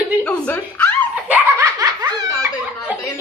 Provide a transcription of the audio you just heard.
Dondur.